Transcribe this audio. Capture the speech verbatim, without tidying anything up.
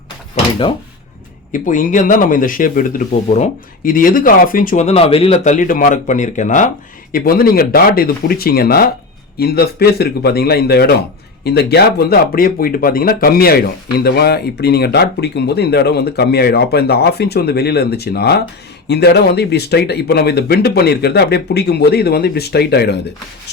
பண்ணிட்டோம். இப்போ இங்கேருந்து தான் நம்ம இந்த ஷேப் எடுத்துகிட்டு போக போகிறோம். இது எதுக்கு ஆஃப் இன்ச் வந்து நான் வெளியில் தள்ளிட்டு மார்க் பண்ணியிருக்கேன்னா, இப்போ வந்து நீங்கள் டாட் இது பிடிச்சிங்கன்னா இந்த ஸ்பேஸ் இருக்குது பார்த்தீங்களா, இந்த இடம், இந்த கேப் வந்து அப்படியே போயிட்டு பார்த்தீங்கன்னா கம்மியாயிடும். இந்த வ- இப்படி நீங்கள் டாட் பிடிக்கும்போது இந்த இடம் வந்து கம்மியாயிடும். அப்போ இந்த ஆஃப் இன்ச் வந்து வெளியில் இருந்துச்சுன்னா இந்த இடம் வந்து இப்படி ஸ்ட்ரைட். இப்போ நம்ம இந்த பெண்டு பண்ணியிருக்கிறது அப்படியே பிடிக்கும்போது இது வந்து இப்படி ஸ்ட்ரைட் ஆகிடும் இது.